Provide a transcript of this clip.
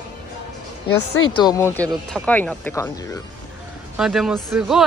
安いと思うけど高いなって感じる。あ、でもすごい。